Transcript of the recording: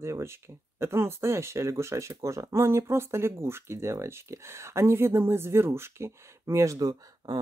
Девочки, это настоящая лягушачья кожа. Но не просто лягушки, девочки, а неведомые зверушки между